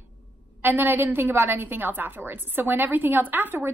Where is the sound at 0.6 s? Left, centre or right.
Right.